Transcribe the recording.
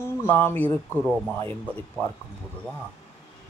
நாம் இருக்கிறோமா என்பதை பார்க்கும்போது தான்.